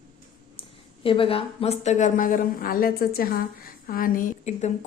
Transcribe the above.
हे बघा, मस्त गरमागरम आल्याचा चहा आणि एकदम.